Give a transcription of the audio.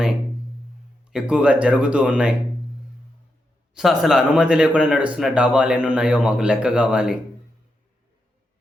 ఎక్కువగా జరుగుతూ ఉన్నాయి. సో అసలు అనుమతి లేకుండా నడుస్తున్న డాబాలు ఎన్ని ఉన్నాయో మాకు లెక్క కావాలి.